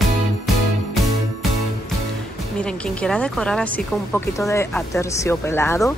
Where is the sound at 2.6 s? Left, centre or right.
Centre.